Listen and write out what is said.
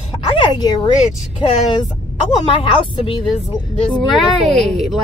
I gotta get rich because I want my house to be this beautiful. Right.